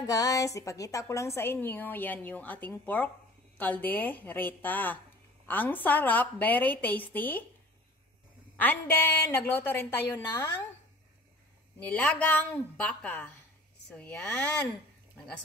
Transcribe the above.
Guys, ipakita ko lang sa inyo, yan yung ating pork caldereta. Ang sarap, very tasty. And then, nagluto rin tayo ng nilagang baka. So, yan.